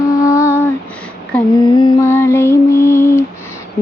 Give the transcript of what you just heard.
கன்மலை மேல்.